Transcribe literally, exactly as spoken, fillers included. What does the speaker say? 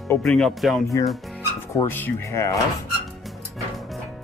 Opening up down here, of course, you have